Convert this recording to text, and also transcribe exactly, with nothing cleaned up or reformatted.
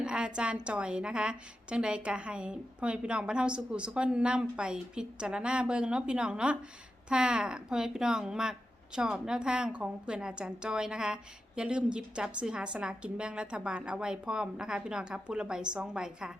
อาจารย์จ่อยนะคะ จังใดก็ให้พ่อแม่พี่น้องบรรเทาสุขุสุขคนนำไปพิจารณาเบิ่งเนาะพี่น้องเนาะถ้าพ่อแม่พี่น้องมักชอบแนวทางของเพื่อนอาจารย์จอยนะคะ อย่าลืมหยิบจับซื้อหาสลากกินแบ่งรัฐบาลเอาไว้พร้อมนะคะ พี่น้องครับผู้ละใบสองใบค่ะ